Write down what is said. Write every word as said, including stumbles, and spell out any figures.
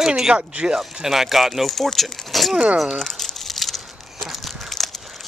And he got gypped. And I got no fortune. Hmm.